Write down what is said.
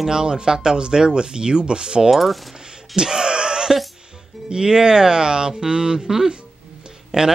now. In fact, I was there with you before. Yeah, And I